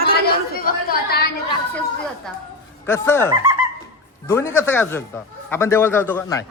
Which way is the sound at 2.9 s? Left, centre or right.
Centre.